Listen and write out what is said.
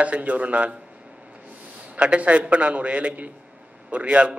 செஞ்ச ஒரு நாள் கடைசியா இப்ப நான் ஒரு ஏழைக்கு ஒரு ரியால்.